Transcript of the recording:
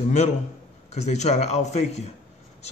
The middle, because they try to outfake you.